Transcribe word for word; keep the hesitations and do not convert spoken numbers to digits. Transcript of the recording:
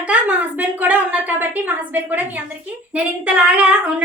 మా హస్బెండ్ కూడా ఉన్నారు కాబట్టి మా హస్బెండ్ కూడా మీ అందరికీ నేను ఇంతలాగా.